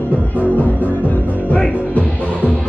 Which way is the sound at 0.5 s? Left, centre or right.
Left.